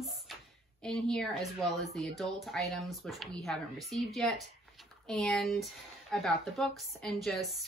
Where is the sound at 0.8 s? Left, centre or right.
Centre.